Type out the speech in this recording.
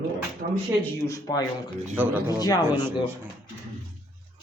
Tam siedzi już pająk. Dobra, to pierwszy Widziałem go.